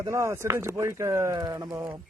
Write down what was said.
பார்த்தீங்கன்னா சிதைஞ்சு போய் நம்ம.